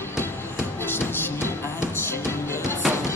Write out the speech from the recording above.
我相信爱情的。